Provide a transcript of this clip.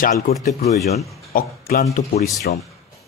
চাল করতে প্রয়োজন অক্লান্ত পরিশ্রম।